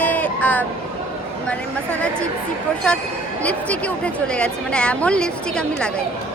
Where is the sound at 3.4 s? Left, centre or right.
Centre.